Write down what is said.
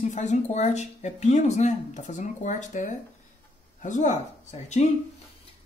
Faz um corte, é pinos, né? Tá fazendo um corte até razoável, certinho?